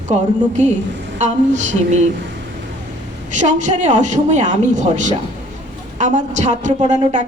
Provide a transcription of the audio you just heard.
কর্ণকে আমি সে মেয়ে। সংসারে অসময়ে আমি ভরসা। আমার ছাত্র পড়ানো টাকা।